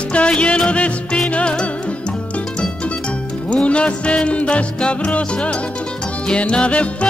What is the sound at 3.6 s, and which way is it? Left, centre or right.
Music, left.